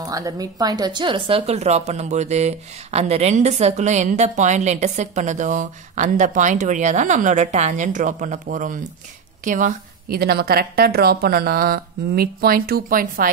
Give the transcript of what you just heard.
அந்த mid point வச்சு ஒரு சர்க்கிள் ட்ரா பண்ணும்போது அந்த ரெண்டு சர்க்கிளும் எந்த பாயிண்ட்ல இன்டர்செக்ட் பண்ணுதோ அந்த பாயிண்ட் வழியாக தான் நம்மளோட டேஞ்சன்ட் ட்ரா பண்ண போகிறோம். ஓகேவா? இது நம்ம கரெக்டாக ட்ரா பண்ணோம்னா மிட் பாயிண்ட் 2.5.